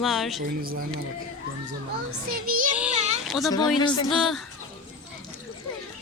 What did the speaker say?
Boynuzlarına bak. Boynuzlarına. Seveyim mi? O da boynuzlu.